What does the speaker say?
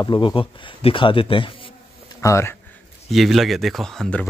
आप लोगों को दिखा देते हैं। और ये भी लगे देखो अंदर।